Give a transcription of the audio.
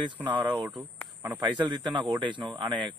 తీసుకున్నావరా vote, మన పైసలు తీస్తే నాకు ఓటు వేసినావు అనే.